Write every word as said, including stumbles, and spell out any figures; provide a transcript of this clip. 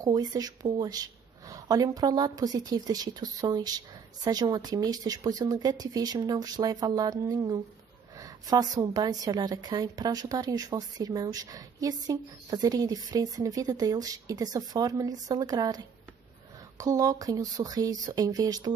Coisas boas. Olhem para o lado positivo das situações. Sejam otimistas, pois o negativismo não vos leva a lado nenhum. Façam o bem sem olhar a quem, para ajudarem os vossos irmãos e assim fazerem a diferença na vida deles e dessa forma lhes alegrarem. Coloquem um sorriso em vez de